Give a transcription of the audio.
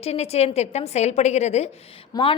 நிச்சயம் திட்டம் செயல்படுகிறது.